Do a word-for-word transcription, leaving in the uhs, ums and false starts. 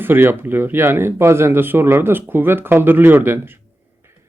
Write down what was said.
Sıfır yapılıyor. Yani bazen de sorularda kuvvet kaldırılıyor denir.